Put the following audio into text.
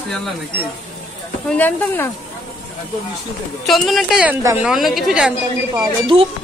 আমি জানতাম না, চন্দনেরটা জানতাম না, অন্য কিছু জানতাম যে পাওয়া যায়। ধূপ।